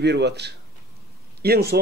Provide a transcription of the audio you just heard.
Беріп жатыр. Ең.